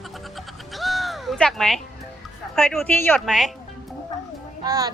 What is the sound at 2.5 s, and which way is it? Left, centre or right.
Speech, centre.